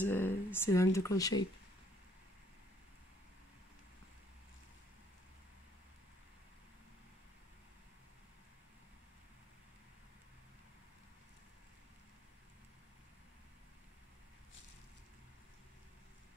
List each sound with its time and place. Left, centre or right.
0.0 s speech: centre